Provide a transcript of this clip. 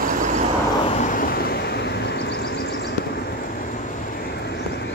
(no speech)